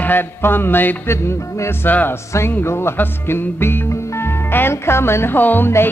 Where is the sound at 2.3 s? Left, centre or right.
Left.